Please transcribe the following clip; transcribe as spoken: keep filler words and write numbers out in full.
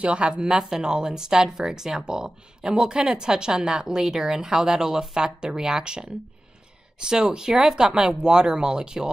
You'll have methanol instead, for example. And we'll kind of touch on that later and how that'll affect the reaction. So here I've got my water molecule.